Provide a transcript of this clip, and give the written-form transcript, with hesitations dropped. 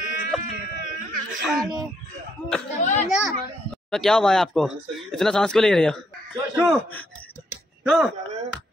क्या हुआ है आपको, इतना सांस क्यों ले रहे हो? क्यों? क्यों?